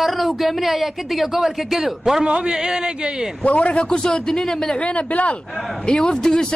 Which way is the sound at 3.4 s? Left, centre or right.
Left.